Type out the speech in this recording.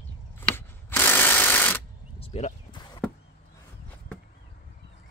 Espera.